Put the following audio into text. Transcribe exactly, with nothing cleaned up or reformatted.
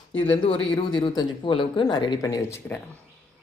இதுலேருந்து ஒரு இருபது இருபத்தஞ்சி பூ அளவுக்கு நான் ரெடி பண்ணி வச்சுக்கிறேன்.